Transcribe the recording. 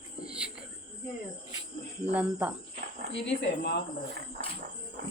ఇల్లంతా. ఇది సేమ్.